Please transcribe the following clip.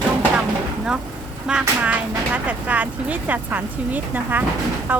ต้องทำเนาะมากมายนะคะจัดการชีวิตจัดสรรชีวิตนะคะเขา